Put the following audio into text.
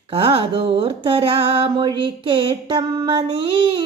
കാതോർത്തരാമൊഴി കേട്ടമ്മ നീ.